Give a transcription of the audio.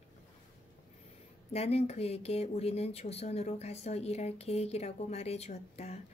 나는 그에게 우리는 조선으로 가서 일할 계획이라고 말해 주었다.